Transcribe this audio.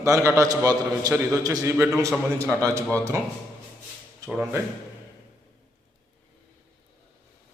దానికి attach bathroom ఇచ్చారు. ఇది వచ్చేసి ఈ బెడ్రూమ్కి సంబంధించిన అటాచ్ బాత్రూమ్ చూడండి.